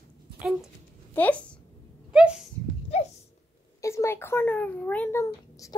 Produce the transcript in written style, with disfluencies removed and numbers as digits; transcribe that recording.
And this is my corner of random stuff.